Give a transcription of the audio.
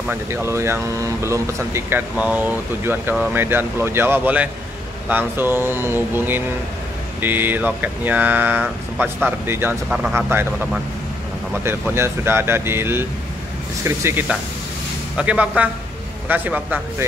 Jadi kalau yang belum pesan tiket mau tujuan ke Medan Pulau Jawa boleh langsung menghubungin di loketnya Sempat Star di Jalan Soekarno Hatta ya teman-teman. Nomor teleponnya sudah ada di deskripsi kita. Oke Mbak Okta, makasih Mbak Okta. Itu ya.